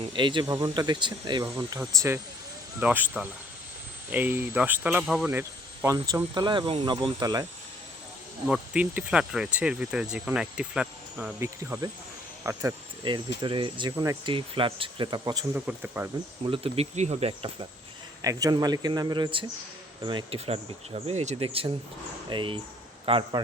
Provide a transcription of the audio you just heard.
এই যে ভবনটা দেখছেন, এই ভবনটা হচ্ছে 10 তলা। এই 10তলা ভবনের পঞ্চম তলা এবং নবম তলায় মোট 3টি ফ্ল্যাট রয়েছে। এর ভিতরে যে কোনো একটি ফ্ল্যাট বিক্রি হবে, অর্থাৎ এর ভিতরে যে কোনো একটি ফ্ল্যাট ক্রেতা পছন্দ করতে পারবেন। মূলত বিক্রি হবে একটা ফ্ল্যাট, একজন মালিকের নামে রয়েছে এবং একটি ফ্ল্যাট বিক্রি হবে। এই যে দেখছেন এই কার।